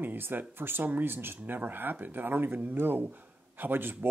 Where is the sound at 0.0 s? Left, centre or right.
Right.